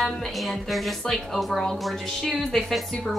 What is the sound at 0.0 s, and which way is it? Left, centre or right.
Speech, centre.